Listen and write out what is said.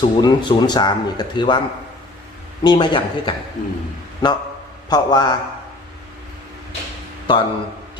003 นี่ก็ถือว่ามีมาย้ำคือกัน เนาะ เพราะว่าตอนท